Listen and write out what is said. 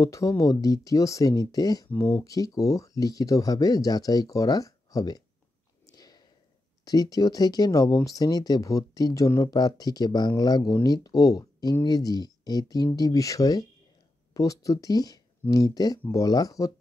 প্রথম ও দ্বিতীয় শ্রেণীতে মৌখিক ও লিখিতভাবে যাচাই করা হবে। তৃতীয় থেকে নবম শ্রেণীতে ভর্তির জন্য প্রার্থীকে বাংলা, গণিত ও ইংরেজি এই তিনটি বিষয়ে প্রস্তুতি নিতে বলা হচ্ছে।